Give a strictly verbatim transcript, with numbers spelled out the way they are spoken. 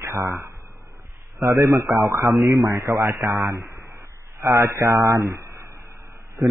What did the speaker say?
ชา เราได้มากล่าวคำนี้ใหม่กับอาจารย์ อาจารย์